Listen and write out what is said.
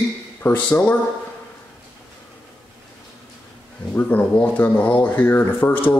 Per seller. And we're going to walk down the hall here, and the first door